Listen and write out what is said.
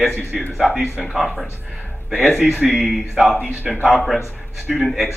SEC is the Southeastern Conference. The SEC Southeastern Conference Student.